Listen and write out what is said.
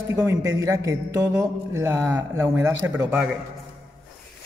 Me impedirá que toda la humedad se propague.